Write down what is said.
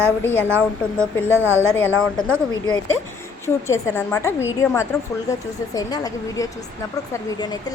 ఆవిడ ఎలా ఉంటుందో, పిల్లల అల్లరి ఎలా ఉంటుందో ఒక వీడియో అయితే షూట్ చేశాను అనమాట. వీడియో మాత్రం ఫుల్గా చూసేసేయండి. అలాగే వీడియో చూస్తున్నప్పుడు ఒకసారి వీడియోని అయితే